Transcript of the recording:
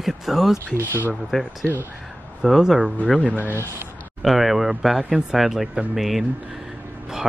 Look at those pieces over there too. Those are really nice. All right, we're back inside like the main part.